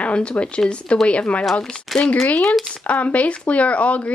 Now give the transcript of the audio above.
Pounds, which is the weight of my dogs. The ingredients basically are all